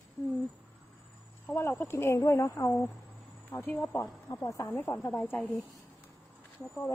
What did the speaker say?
เพราะว่าเราก็กินเองด้วยเนาะเอาที่ว่าปลอดสารไว้ก่อนสบายใจดี แล้วก็